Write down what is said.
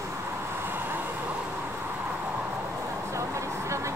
私あんまり知らない。